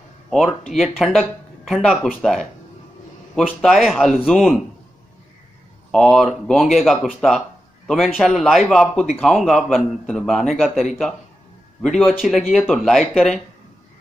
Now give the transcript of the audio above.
और ये ठंडा कुश्ता है, कुश्ता हलजून और गोंगे का कुश्ता। तो मैं इंशाल्लाह लाइव आपको दिखाऊंगा बनाने का तरीका। वीडियो अच्छी लगी है तो लाइक करें।